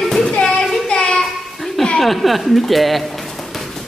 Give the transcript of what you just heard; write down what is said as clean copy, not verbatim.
見て見て見て。見て。